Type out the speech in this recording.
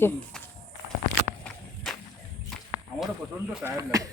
আমারও প্রচন্ড টায়ার্ড লাগে।